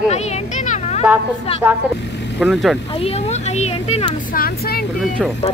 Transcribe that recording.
అవి ఏంటి నాన్న? ఇక్కడ నుంచోండి. అయ్యేమో అవి ఏంటి నాన్న? సాన్స్ ఏంటి? నుంచో.